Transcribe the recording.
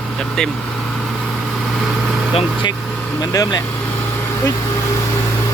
จัดเต็ม ต้องเช็คเหมือนเดิมแหละ อุ้ย